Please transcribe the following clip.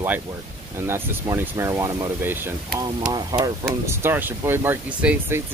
Light work. And that's this morning's marijuana motivation. On my heart from the start, your boy Marky Saint.